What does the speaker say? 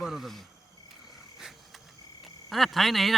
કરો તમે. અરે થઈ નહીં.